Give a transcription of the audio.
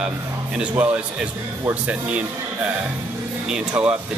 And as well as works that knee and toe up, the